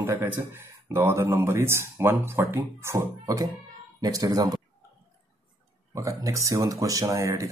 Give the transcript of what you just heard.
टाकायचं. The other number is 144. Okay, next example बघा. Next seventh question आहे या ठिकाणी.